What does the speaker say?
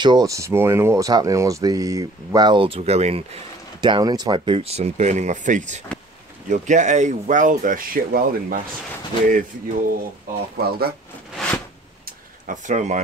Shorts this morning, and what was happening was the welds were going down into my boots and burning my feet. You'll get a welder, shit welding mask with your arc welder. I've thrown mine.